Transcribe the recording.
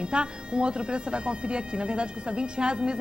Tá? Um outro preço você vai conferir aqui. Na verdade, custa R$ 20, o mesmo.